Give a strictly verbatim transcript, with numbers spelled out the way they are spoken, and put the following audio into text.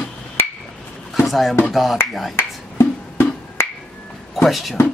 Because I am a Garveyite. Question.